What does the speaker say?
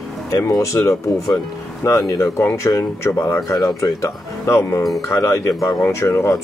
M 模式的部分，那你的光圈就把它开到最大。那我们开到1.8光圈的话，